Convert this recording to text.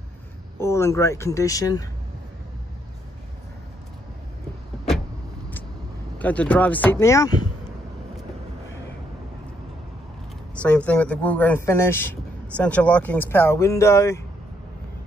All in great condition. Go to the driver's seat now. Same thing with the wood grain finish, central lockings, power window.